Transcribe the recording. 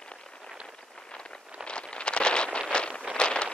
(no speech)